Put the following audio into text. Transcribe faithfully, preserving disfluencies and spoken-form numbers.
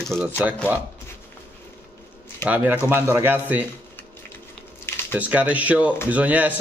Cosa c'è qua? Ah, mi raccomando ragazzi, Pescare Show, bisogna essere